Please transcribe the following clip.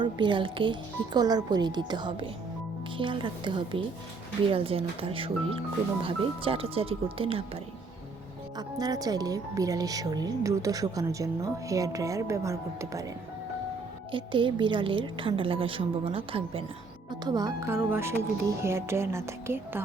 বিড়ালকে ই-কলার পরিয়ে দিতে হবে। খেয়াল রাখতে হবে বিড়াল যেন তার শরীর কোনোভাবে চাটাচাটি করতে না পারে। আপনারা চাইলে বিড়ালের শরীর দ্রুত শুকানোর জন্য হেয়ার ড্রায়ার ব্যবহার করতে পারেন। এতে বিড়ালের ঠান্ডা লাগার সম্ভাবনা থাকবে না। অথবা কারো বাসায় যদি হেয়ার ড্রায়ার না থাকে।